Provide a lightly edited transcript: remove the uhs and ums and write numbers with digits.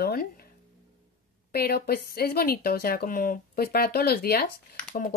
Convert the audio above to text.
Pero pues es bonito, o sea, como pues para todos los días, como.